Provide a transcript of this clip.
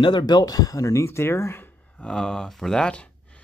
Another belt underneath there for that.